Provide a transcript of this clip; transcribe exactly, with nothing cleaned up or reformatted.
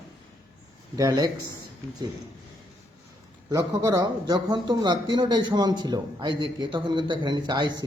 Del x zero. লক্ষ্য করো, যখন তোমরা তিনোটাই সমান ছিল I J K, তখন কিন্তু এখানে নিচে আই ছিল।